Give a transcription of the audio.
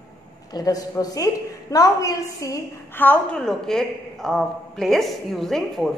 Let us proceed. Now we will see how to locate a place using 4.